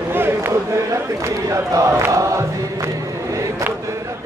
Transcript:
कुदरत की अता।